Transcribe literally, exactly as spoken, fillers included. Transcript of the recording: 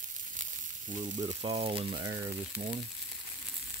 A little bit of fall in the air this morning.